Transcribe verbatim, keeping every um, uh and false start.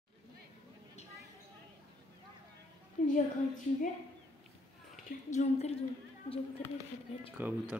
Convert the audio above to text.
ये कौन चीज है? जूम कर, जूम जूम कर। कबूतर।